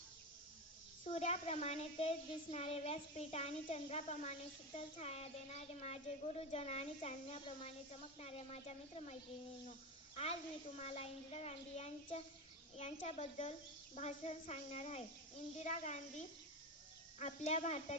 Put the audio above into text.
सूर्याप्रमाणे तेज दिसणारे व्यासपीठ आणि चंद्राप्रमाणे शीतल छाया देणारे माझे गुरुजन आणि चांदण्याप्रमाणे चमकणाऱ्या माझ्या मित्रमैत्रिणींनो, आज मी तुम्हाला इंदिरा गांधी यांच्याबद्दल भाषण सांगणार आहे. इंदिरा गांधी आपल्या भारताच्या.